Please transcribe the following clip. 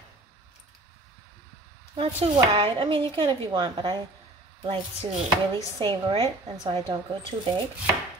Not too wide. I mean, you can if you want, but I like to really savor it, and so I don't go too big.